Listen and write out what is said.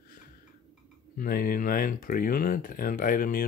99 per unit, and item